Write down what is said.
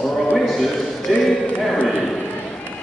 For Oasis, Jade Carey.